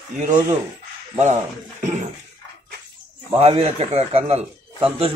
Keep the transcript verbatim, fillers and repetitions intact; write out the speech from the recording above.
ఈరోజు మన మహావీర చక్ర కర్నల్ సంతోష్.